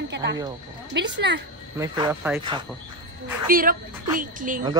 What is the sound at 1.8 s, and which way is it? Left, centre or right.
Speech, centre.